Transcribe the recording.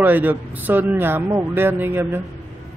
Này được sơn nhám màu đen nha anh em nhé.